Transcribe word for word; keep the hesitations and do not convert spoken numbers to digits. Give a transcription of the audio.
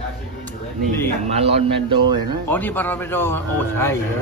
นี่มาลอนแมนโดเห็นไหม อ๋อนี่บารอนเบโดโอ้ใช่.